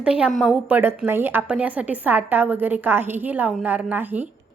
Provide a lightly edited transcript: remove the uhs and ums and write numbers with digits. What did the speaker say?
तर ह्या मऊ पडत नाही. आपण यासाठी साटा वगैरे काहीही लावणार नाही.